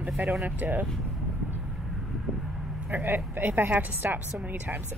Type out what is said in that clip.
If I don't have to, or if I have to stop so many times.